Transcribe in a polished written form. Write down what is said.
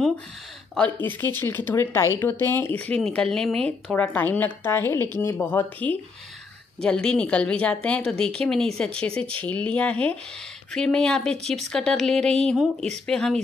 और इसके छिलके थोड़े टाइट होते हैं, इसलिए निकलने में थोड़ा टाइम लगता है, लेकिन ये बहुत ही जल्दी निकल भी जाते हैं। तो देखिए मैंने इसे अच्छे से छील लिया है। फिर मैं यहाँ पे चिप्स कटर ले रही हूँ, इस पे हम।